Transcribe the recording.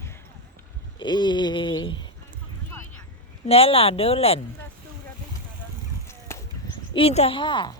I nära dörren. Inte här.